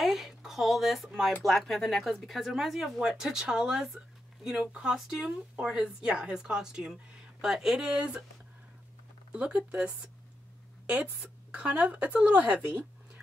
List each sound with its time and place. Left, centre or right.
0.0 s a sound: centre
1.4 s speech: centre
9.3 s speech: centre
11.5 s speech: centre